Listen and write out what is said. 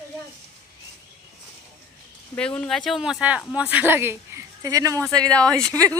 বেগুন গাছেও মশা মশা লাগে, সেই জন্য মশারি দেওয়া হয়েছে বেগুন।